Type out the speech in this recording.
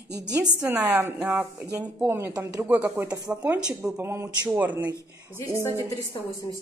Единственное, я не помню, там другой какой-то флакончик был, по-моему, черный. Здесь, кстати, 380.